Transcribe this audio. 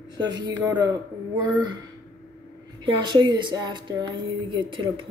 So if you go to where, here, I'll show you this after. I need to get to the point.